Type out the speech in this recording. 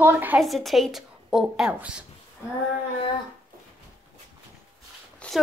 Can't hesitate or else. So.